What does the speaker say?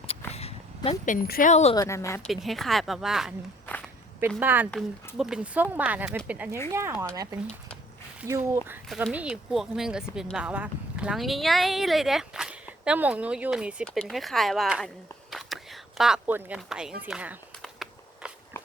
มันเป็น trailer นะแหมเป็นคล้ายๆแบบว่าอัน เป็นบ้านเป็นบ่เป็นทรงบ้านอะมันเป็นอันยาวๆอะแหมเป็น อยู่แล้วก็มีอีกพวกหนึงก็สิเป็นแบบว่าหลังใหญ่ๆเลยเด้ แต่หม้องหนูอยู่นี่สิเป็นคล้ายๆว่าอัน ปะปนกันไปจั่งซี้นะ